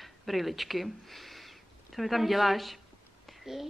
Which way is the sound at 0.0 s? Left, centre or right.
Centre.